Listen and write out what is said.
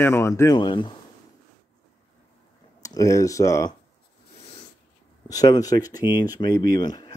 Plan on doing is 7/16, maybe even